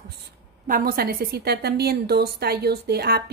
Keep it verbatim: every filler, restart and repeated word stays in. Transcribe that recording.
Vamos a necesitar también dos tallos de apio.